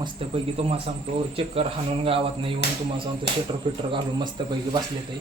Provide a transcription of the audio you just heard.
मस्तपैकी तुम्हाला सांगतो, चक्कर हाणून गावात नाही येऊन तुम्हाला सांगतो, शटर फिटर घालून मस्तपैकी बसले ते.